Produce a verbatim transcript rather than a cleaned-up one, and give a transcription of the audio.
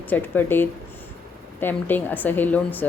चटपटीत, टेम्पटिंग असं हे लोणचं.